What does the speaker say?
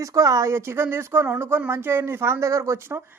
Chicken తీసుకొని వండుకొని మంచిగా నీ ఫామ్ దగ్గరకు వచ్చినావు.